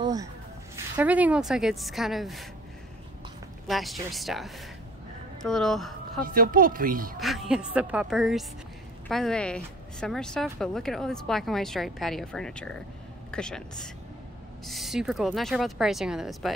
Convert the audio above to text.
Everything looks like it's kind of last year's stuff. The little The puppy. Yes, the puppers. By the way, summer stuff, but look at all this black and white striped patio furniture cushions. Super cool. Not sure about the pricing on those, but.